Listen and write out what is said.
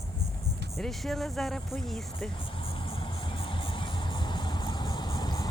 Рішила зараз поїсти.